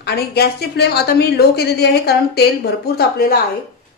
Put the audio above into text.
आणि गॅसची फ्लेम आता मी लो केलेली आहे, कारण तेल भरपूर तापलेलं आहे.